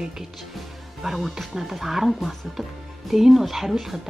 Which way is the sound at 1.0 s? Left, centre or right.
Centre.